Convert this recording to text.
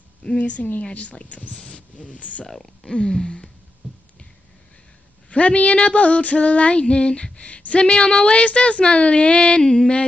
Me singing, I just like this. So. Wrap me in a bolt of lightning, send me on my way still smiling.